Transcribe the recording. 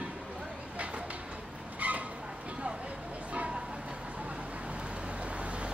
No, eso era la parte que estaba.